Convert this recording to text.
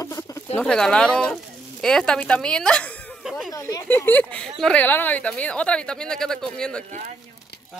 Nos regalaron esta vitamina. Nos regalaron la vitamina, otra vitamina que anda comiendo aquí.